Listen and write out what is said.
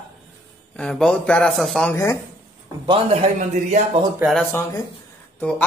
बहुत प्यारा सा सॉन्ग है, बंद है मंदिरिया, बहुत प्यारा सॉन्ग है। तो।